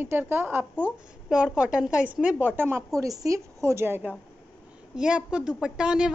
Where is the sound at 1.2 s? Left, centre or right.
Centre.